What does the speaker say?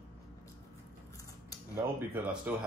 No, because I still have.